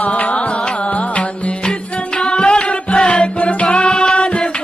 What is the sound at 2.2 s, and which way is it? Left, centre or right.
Music, left.